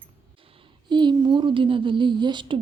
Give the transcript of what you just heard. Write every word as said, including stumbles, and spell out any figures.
ಈ ಮೂರು ದಿನದಲ್ಲಿ ಎಷ್ಟು.